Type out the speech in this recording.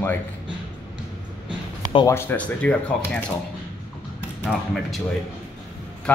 Like, oh, watch this. They do have call cancel. No, it might be too late.